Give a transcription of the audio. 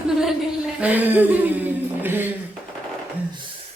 വേണ്ടിയില്ലേ?